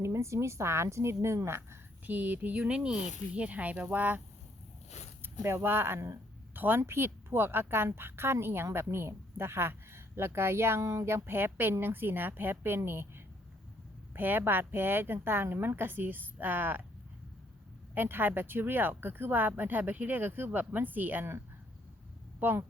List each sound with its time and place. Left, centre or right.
0.0 s a woman's voice: right
2.0 s speech: right
5.5 s a woman's voice: right
6.5 s a woman's voice: right
17.9 s a woman's voice: right
22.4 s speech: right